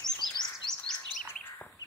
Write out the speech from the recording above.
(no speech)